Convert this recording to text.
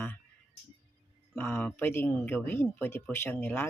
Pwedeng gawin. Pwede po siyang nilaga.